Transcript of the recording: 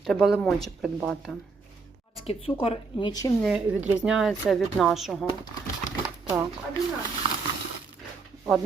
Треба лимончик придбати. Цукор нічим не відрізняється від нашого. Так.